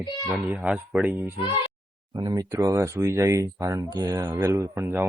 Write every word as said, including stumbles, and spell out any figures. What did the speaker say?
બની હાસ પડી ગઈ છે. અને મિત્રો, હવે સુઈ જાય, કારણ કે વહેલું પણ જવાનું.